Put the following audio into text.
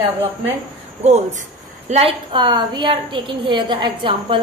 Development Goals. Like we are taking here the example.